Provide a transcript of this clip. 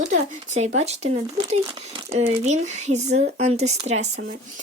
Тут цей, бачите, надутий, він з антистресами.